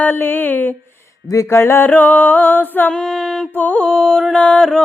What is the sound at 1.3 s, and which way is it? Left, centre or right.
Mantra, left.